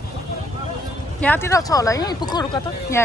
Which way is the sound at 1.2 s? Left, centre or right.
Centre.